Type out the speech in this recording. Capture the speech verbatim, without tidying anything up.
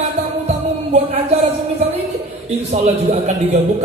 Tamu-tamu membuat acara semisal ini, insya Allah juga akan digabungkan.